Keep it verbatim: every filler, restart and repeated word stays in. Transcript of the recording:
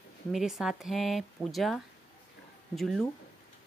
मेरे साथ हैं पूजा, जुल्लू।